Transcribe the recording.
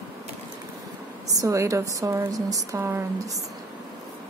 So Eight of Swords and Star and this.